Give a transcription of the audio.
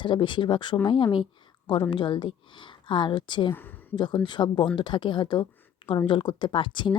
তাছাড়া বেশিরভাগ সময় আমি গরম জল দিই। আর হচ্ছে যখন সব বন্ধ থাকে, হয়তো গরম জল করতে পারছি না।